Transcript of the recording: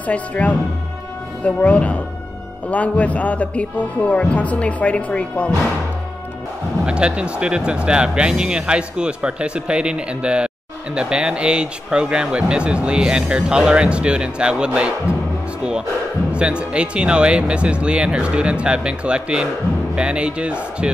Sites throughout the world, along with all the people who are constantly fighting for equality. Attention students and staff, Grand Union High School is participating in the Band-Age program with Mrs. Lee and her tolerant students at Woodlake School. Since 1808, Mrs. Lee and her students have been collecting bandages to